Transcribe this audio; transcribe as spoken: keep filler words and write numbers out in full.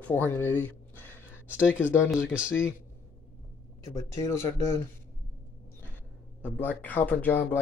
four hundred eighty. Steak is done, as you can see. The potatoes are done. The black Hoppin' John black.